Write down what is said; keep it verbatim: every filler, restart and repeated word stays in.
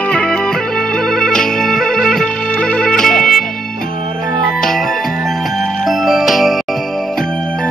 (no speech)